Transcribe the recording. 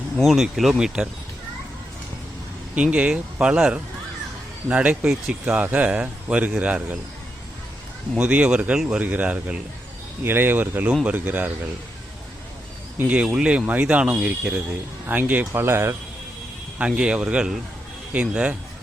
3 kilometre. இங்கே பலர் நடைப்பயிற்சிக்காக வருகிறார்கள். முதியவர்கள் வருகிறார்கள், இளையவர்களும் வருகிறார்கள். இங்கே உள்ளே மைதானம் இருக்கிறது. அங்கே பலர், அங்கே அவர்கள் இந்த.